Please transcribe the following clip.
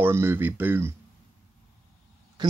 Horror movie boom.